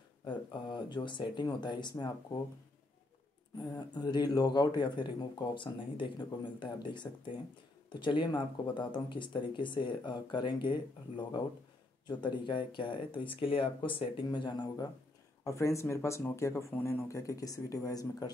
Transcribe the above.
जो सेटिंग होता है इसमें आपको लॉग आउट या फिर रिमूव का ऑप्शन नहीं देखने को मिलता है, आप देख सकते हैं। तो चलिए मैं आपको बताता हूँ किस तरीके से करेंगे लॉग आउट, जो तरीका है क्या है। तो इसके लिए आपको सेटिंग में जाना होगा। और फ्रेंड्स, मेरे पास नोकिया का फ़ोन है, नोकिया के किसी भी डिवाइस में कर